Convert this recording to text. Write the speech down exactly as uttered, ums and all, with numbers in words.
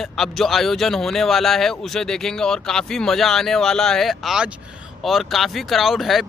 अब जो आयोजन होने वाला है उसे देखेंगे और काफ़ी मज़ा आने वाला है आज और काफ़ी क्राउड है।